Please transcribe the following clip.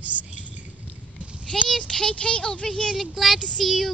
Hey, it's KK over here, and I'm glad to see you.